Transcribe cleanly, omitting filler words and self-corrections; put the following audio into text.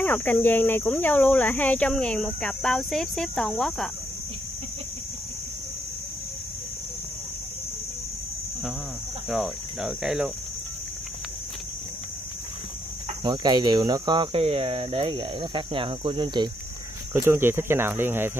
Ngọc cành vàng này cũng giao lưu là 200.000 một cặp, bao ship, ship toàn quốc ạ. Đó, rồi đổi cây luôn. Mỗi cây đều nó có cái đế rễ nó khác nhau cô chú anh chị. Cô chú anh chị thích cái nào liên hệ theo.